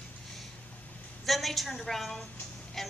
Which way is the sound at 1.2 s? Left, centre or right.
Centre.